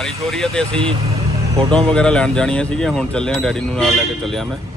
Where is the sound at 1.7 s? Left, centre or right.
Centre.